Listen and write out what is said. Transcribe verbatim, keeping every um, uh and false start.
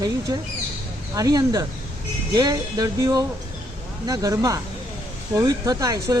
થયું છે. આની અંદર જે દર્દીઓના ઘરમાં કોવિડ થતાં આઇસોલેશન.